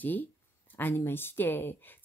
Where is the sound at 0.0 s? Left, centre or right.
Left.